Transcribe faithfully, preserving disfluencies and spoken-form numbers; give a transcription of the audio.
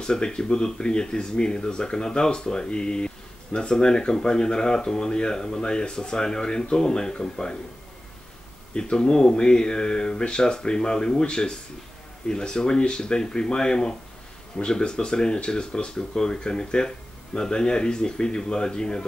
Все-таки будуть прийняті зміни до законодавства, і національна компанія «Енергоатом», вона є, вона є соціально орієнтованою компанією. І тому ми весь час приймали участь і на сьогоднішній день приймаємо вже безпосередньо через профспілковий комітет надання різних видів благодійної допомоги.